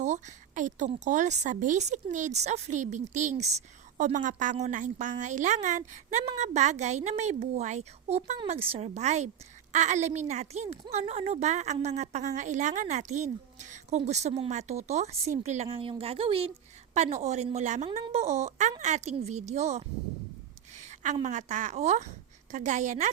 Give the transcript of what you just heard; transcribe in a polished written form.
Ay tungkol sa basic needs of living things o mga pangunahing pangangailangan ng mga bagay na may buhay upang mag-survive. Aalamin natin kung ano-ano ba ang mga pangangailangan natin. Kung gusto mong matuto, simple lang ang iyong gagawin. Panoorin mo lamang ng buo ang ating video. Ang mga tao, kagaya natin,